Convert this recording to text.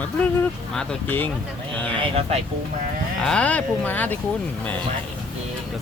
ม้าตัวจริง ไม่ไงเราใส่ปูม้า ปูม้าที่คุณแหม ปูม้าจริง